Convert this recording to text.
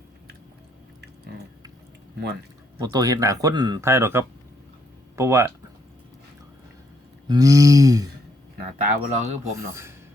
ม่วน บ่ต้องเฮ็ดหน้าคนไทยดอกครับ เพราะว่า นี่ หน้าตาบ่หล่อคือผมเนาะ